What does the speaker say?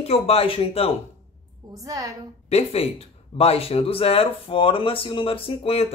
O que eu baixo, então? O zero. Perfeito. Baixando o zero, forma-se o número 50.